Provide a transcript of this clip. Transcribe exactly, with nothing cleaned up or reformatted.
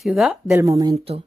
Ciudad del momento.